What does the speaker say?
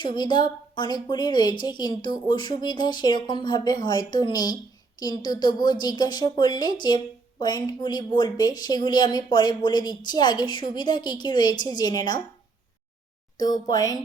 সুবিধা অনেকগুলি রয়েছে, কিন্তু অসুবিধা সেরকমভাবে হয়তো নেই, কিন্তু তবুও জিজ্ঞাসা করলে যে পয়েন্টগুলি বলবে সেগুলি আমি পরে বলে দিচ্ছি। আগে সুবিধা কী কী রয়েছে জেনে নাও। তো পয়েন্ট।